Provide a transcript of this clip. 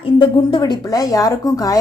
இந்த குண்டு வெடிப்புல யாருக்கும் காய